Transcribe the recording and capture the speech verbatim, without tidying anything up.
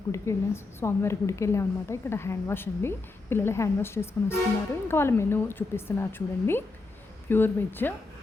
గుడికి వెళ్ళాం, స్వామివారి గుడికి వెళ్ళాం అనమాట. ఇక్కడ హ్యాండ్ వాష్ అండి. పిల్లలు హ్యాండ్ వాష్ చేసుకుని వస్తున్నారు. ఇంకా వాళ్ళ మెనూ చూపిస్తున్నారు చూడండి. Pure veg.